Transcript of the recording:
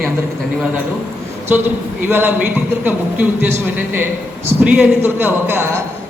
అందరికీ ధన్యవాదాలు. సో ఇవాళ మీటింగ్ దుర్గ ముఖ్య ఉద్దేశం ఏంటంటే స్ప్రీ అని దుర్గ ఒక.